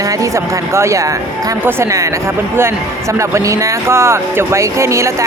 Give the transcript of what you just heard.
นะคะที่สำคัญก็อย่าข้ามโฆษณานะคะเพื่อนๆสำหรับวันนี้นะก็จบไว้แค่นี้แล้วกัน